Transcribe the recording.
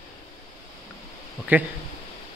Okay.